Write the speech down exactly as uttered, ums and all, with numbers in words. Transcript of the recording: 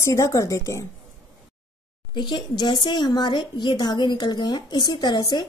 सीधा कर देते हैं। देखिए जैसे ही हमारे ये धागे निकल गए हैं, इसी तरह से।